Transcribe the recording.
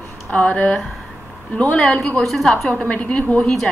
और low level के questions आपसे ऑटोमेटिकली हो ही जाएंगे।